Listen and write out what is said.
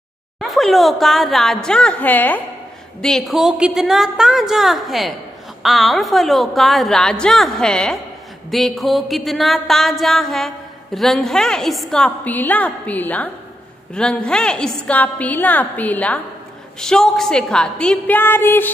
फलों का राजा है, देखो कितना ताजा है। आम फलों का राजा है, देखो कितना ताजा है। रंग है इसका पीला पीला, रंग है इसका पीला पीला, शौक से खाती प्यारी।